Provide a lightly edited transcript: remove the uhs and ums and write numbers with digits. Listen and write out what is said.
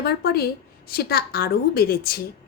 দেওয়ার পরে সেটা আরও বেড়েছে।